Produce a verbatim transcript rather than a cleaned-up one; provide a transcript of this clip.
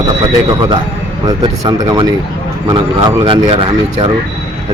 ప్రత్యేక హోదా మొదటి సంతకమని మనకు రాహుల్ గాంధీ గారు హామీ ఇచ్చారు.